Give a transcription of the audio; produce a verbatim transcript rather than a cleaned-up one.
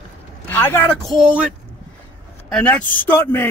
I gotta call it, and that stuntman.